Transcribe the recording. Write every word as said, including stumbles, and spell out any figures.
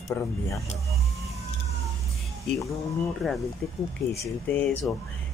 Perros me aman. Y uno, uno realmente como que siente eso.